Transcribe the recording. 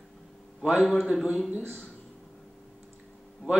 Why were they doing this? What